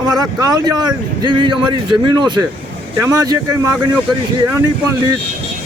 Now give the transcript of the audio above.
અમારા કાળજા જેવી અમારી જમીનો છે, એમાં જે કંઈ માગણીઓ કરી છે એની પણ લીસ્ટ.